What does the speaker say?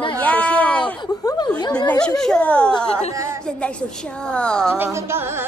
耶！忍耐秀秀，忍耐秀秀。